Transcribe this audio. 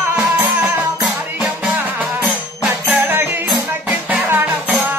மாரியம்மா கட்டழகி உனக்கு தானம்மா.